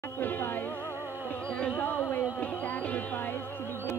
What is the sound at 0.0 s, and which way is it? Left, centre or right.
Music, left.